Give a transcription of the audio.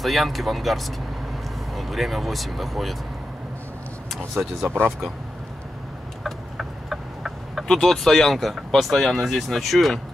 Стоянке в Ангарске. Вот время 8 доходит. Вот, кстати, заправка. Тут вот стоянка. Постоянно здесь ночую.